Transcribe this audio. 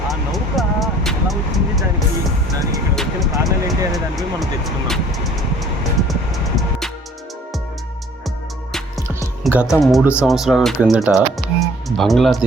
ఆ నౌక ఎలా వచ్చింది, దానికి ఇక్కడ వచ్చిన కారణాలు ఏంటి అనే దానిపై మనం తెలుసుకుందాం. గత 3 సంవత్సరాల క్రిందట.